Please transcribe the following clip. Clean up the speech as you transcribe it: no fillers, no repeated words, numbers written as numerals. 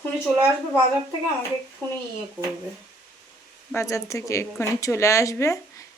এক্ষুনি চলে আসবে বাজার থেকে, আমাকে এক্ষুনি ইয়ে করবে। বাজার থেকে এক্ষুনি চলে আসবে।